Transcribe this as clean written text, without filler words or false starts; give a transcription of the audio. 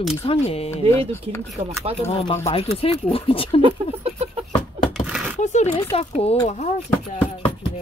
좀 이상해. 뇌에도 기름기가 막 빠져나. 막 말도 새고 있잖아. 헛소리 했었고, 아 진짜.